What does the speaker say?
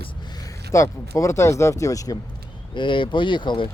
Так, повертаюсь до автівочки. Поїхали.